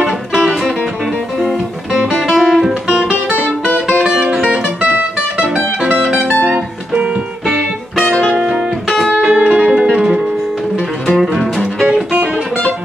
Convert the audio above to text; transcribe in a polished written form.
(no speech)